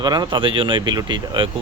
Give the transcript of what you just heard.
পারে না, তাদের জন্য এই ভিডিওটি খুব।